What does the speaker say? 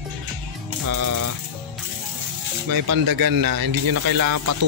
May pandagan na, hindi nyo na kailangan.